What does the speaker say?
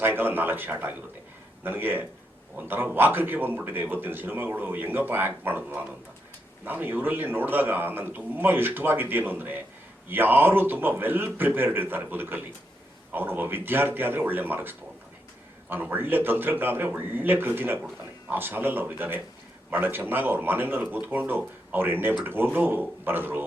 ಸಾಯಂಕಾಲ 4 ಶಾಟ್ ಆಗಿರುತ್ತೆ. ನನಗೆ ಒಂಥರ ವಾಕರಿಕೆ ಬಂದ್ಬಿಟ್ಟಿದೆ, ಇವತ್ತಿನ ಸಿನಿಮಾಗಳು ಹೆಂಗಪ್ಪ ಆ್ಯಕ್ಟ್ ಮಾಡೋದು ನಾನು ಅಂತ. ನಾನು ಇವರಲ್ಲಿ ನೋಡಿದಾಗ ನನಗೆ ತುಂಬ ಇಷ್ಟವಾಗಿದ್ದೇನು ಅಂದರೆ, ಯಾರು ತುಂಬ ವೆಲ್ ಪ್ರಿಪೇರ್ಡ್ ಇರ್ತಾರೆ ಬದುಕಲ್ಲಿ. ಅವನೊಬ್ಬ ವಿದ್ಯಾರ್ಥಿ ಆದರೆ ಒಳ್ಳೆ ಮಾರ್ಕ್ಸ್ ತೊಗೊತಾನೆ, ಅವನು ಒಳ್ಳೆ ತಂತ್ರಜ್ಞ ಆದರೆ ಒಳ್ಳೆ ಕೃತಿನ ಕೊಡ್ತಾನೆ. ಆ ಸಾಲಲ್ಲಿ ಅವ್ರು ಇದ್ದಾರೆ. ಭಾಳ ಚೆನ್ನಾಗಿ ಅವ್ರ ಮನೆಯಲ್ಲಿ ಕೂತ್ಕೊಂಡು ಅವ್ರು ಎಣ್ಣೆ ಬಿಟ್ಕೊಂಡು ಬರೆದ್ರು.